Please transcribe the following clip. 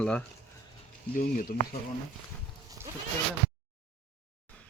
देऊन घेतो मी सर्वांना.